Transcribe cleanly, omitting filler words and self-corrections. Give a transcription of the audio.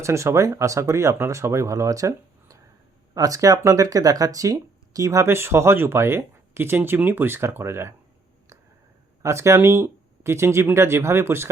আছেন সবাই? আশা করি আপনারা সবাই ভালো আছেন। আজকে আপনাদেরকে দেখাচ্ছি কিভাবে সহজ উপায়ে কিচেন চিমনি পরিষ্কার করা যায়। আজকে আমি কিচেন চিমনিটা যেভাবে পরিষ্কার